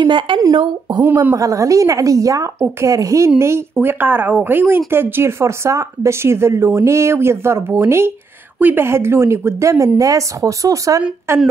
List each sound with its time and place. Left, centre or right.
0.0 s speech: right
1.3 s speech: right
3.8 s speech: right
8.5 s speech: right
8.8 s speech: right
11.3 s humming: right